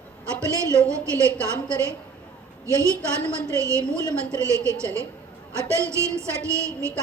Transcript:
अपने लोगों के लिए काम करें, यही कान मंत्र, ये मूल मंत्र लेके चले. अटलजींसाठी मी.